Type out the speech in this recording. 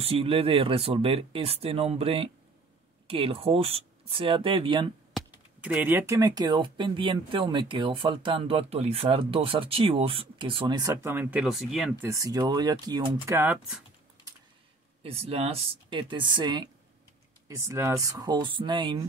Posible de resolver este nombre, que el host sea Debian. Creería que me quedó pendiente o me quedó faltando actualizar dos archivos que son exactamente los siguientes. Si yo doy aquí un cat /etc/hostname.